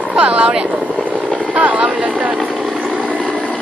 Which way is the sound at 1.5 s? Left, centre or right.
Right.